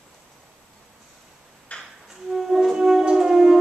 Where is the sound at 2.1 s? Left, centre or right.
Centre.